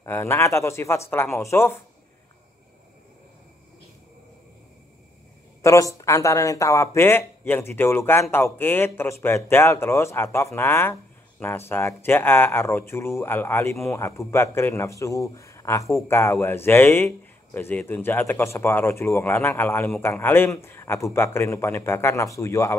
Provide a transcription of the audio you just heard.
Naat atau sifat setelah mausuf. Terus antara yang tawabe yang didahulukan taukid, terus badal, terus atof nasak. Jaa ar-rajulu al-alimu Abu Bakrin nafsuhu akhuka wa Zaitun. Jaa teko sapa ar-rajulu wong lanang al-alimu kang alim Abu Bakrin rupane Bakar nafsu yo.